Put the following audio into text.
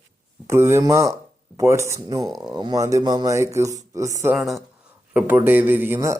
പ്രതിമ സ്പോർട്സ് മാധ്യമമായ ക്രിസ്പസാണ് റിപ്പോർട്ട് ചെയ്തിരിക്കുന്നത്.